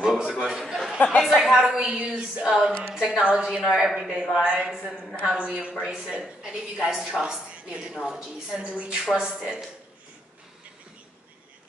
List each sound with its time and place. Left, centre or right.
0.0 s a sound: centre
0.9 s a woman's voice: left
1.3 s a woman's voice: centre
3.7 s a woman's voice: centre
5.9 s a woman's voice: centre
7.5 s a woman's voice: right